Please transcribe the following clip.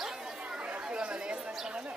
Különben néznek, nem.